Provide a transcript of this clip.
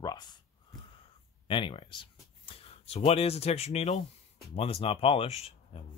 Rough. Anyways, so what is a textured needle? One that's not polished. And